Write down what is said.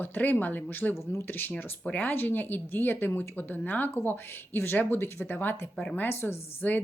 Отримали, можливо, внутрішнє розпорядження і діятимуть однаково, і вже будуть видавати permesso з.